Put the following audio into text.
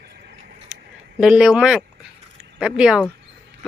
เดินเร็วมาก แป๊บเดียว